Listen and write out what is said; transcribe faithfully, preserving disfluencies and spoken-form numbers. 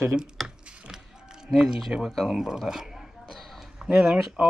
Ne diyecek bakalım burada. Ne demiş?